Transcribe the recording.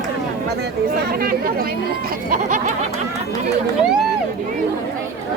มาแต่ตี 3